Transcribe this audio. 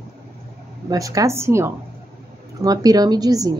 Vai ficar assim, ó, uma pirâmidezinha.